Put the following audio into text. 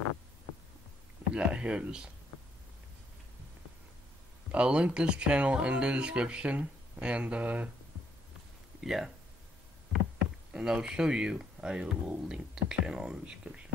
Yeah, here it is. I'll link this channel in the description, and yeah. And I'll show you. I will link the channel in the description.